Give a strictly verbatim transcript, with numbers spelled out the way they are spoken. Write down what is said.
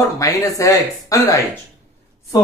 Minus X అని రాయొచ్చు. So.